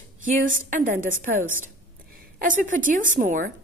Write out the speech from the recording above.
used, and then disposed. As we produce more,